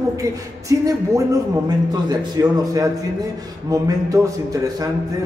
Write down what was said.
Como que tiene buenos momentos de acción, o sea, tiene momentos interesantes.